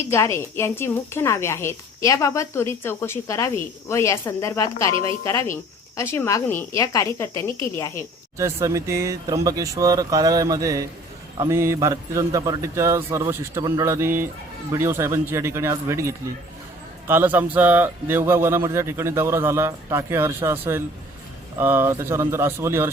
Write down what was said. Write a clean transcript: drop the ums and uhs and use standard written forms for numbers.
गारे यांची मुख्य नावे आहेत. याबाबत त्वरित चौकशी करावी व या संदर्भात कार्यवाही करावी अशी मागणी या कार्यकर्त्यांनी केली आहे. पंचायत समिती त्र्यंबकेश्वर कार्यालयामध्ये आम्ही भारतीय जनता पार्टीच्या सर्व शिष्टमंडळांनी BDO साहेबांची या ठिकाणी आज भेट घेतली. कालच आमचा देवगाव गणामध्ये या ठिकाणी दौरा झाला. टाके हर्षा असेल, त्याच्यानंतर अस्वली हर्ष.